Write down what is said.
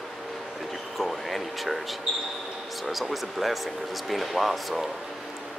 You could go to any church. So it's always a blessing because it's been a while. So.